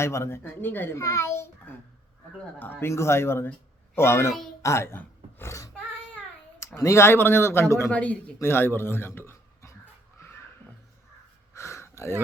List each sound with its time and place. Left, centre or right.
0.0 s speech: left
0.9 s speech: left
2.6 s speech: left
5.5 s a sound: left
6.6 s speech: left
7.9 s a man's voice: centre
8.4 s a man's voice: left
11.5 s gasp: left